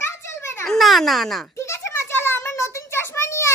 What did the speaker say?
চলবে না। না না না। ঠিক আছে মা, চলো আমরা নতুন চশমা নিয়ে।